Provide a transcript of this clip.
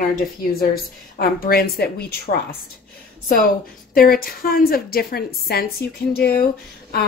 Our diffusers, brands that we trust. So there are tons of different scents you can do.